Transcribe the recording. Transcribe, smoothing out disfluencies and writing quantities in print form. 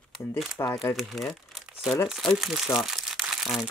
In this bag over here. So let's open this up and